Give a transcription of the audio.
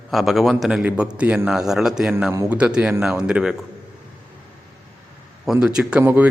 ಆ ಭಗವಂತನಲ್ಲಿ ಭಕ್ತಿಯನ್ನು, ಸರಳತೆಯನ್ನು, ಮುಗ್ಧತೆಯನ್ನು ಹೊಂದಿರಬೇಕು. ಒಂದು ಚಿಕ್ಕ ಮಗುವಿಗೆ.